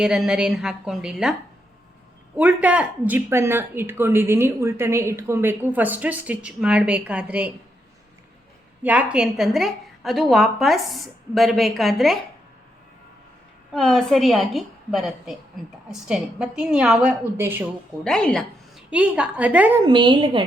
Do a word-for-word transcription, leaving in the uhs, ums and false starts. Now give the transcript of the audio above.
Runner ಏನು ಹಾಕ್ಕೊಂಡಿಲ್ಲ. ಉಲ್ಟಾ ಜಿಪ್ಪನ್ನು ಇಟ್ಕೊಂಡಿದ್ದೀನಿ. ಉಲ್ಟನೇ ಇಟ್ಕೊಬೇಕು ಫಸ್ಟು ಸ್ಟಿಚ್ ಮಾಡಬೇಕಾದ್ರೆ. ಯಾಕೆ ಅಂತಂದರೆ ಅದು ವಾಪಸ್ ಬರಬೇಕಾದ್ರೆ ಸರಿಯಾಗಿ ಬರುತ್ತೆ ಅಂತ ಅಷ್ಟೇ, ಮತ್ತಿನ್ಯಾವ ಉದ್ದೇಶವೂ ಕೂಡ ಇಲ್ಲ. ಈಗ ಅದರ ಮೇಲ್ಗಡೆ.